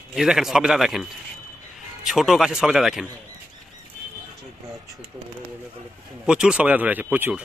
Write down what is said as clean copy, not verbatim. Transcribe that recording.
এই দেখেন সবেদা দেখেন, ছোট গাছে সবেদা দেখেন, প্রচুর সবেদা ধরে আছে, প্রচুর।